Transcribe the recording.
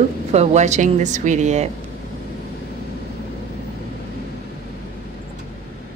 For watching this video.